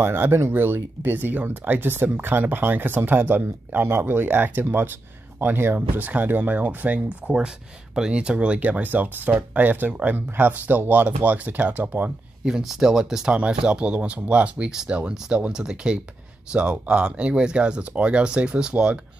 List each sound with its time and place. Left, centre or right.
0.0 s speech: right
12.4 s speech: centre